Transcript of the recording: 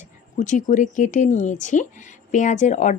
কুচি করে কেটে নিয়েছি। পেঁয়াজের।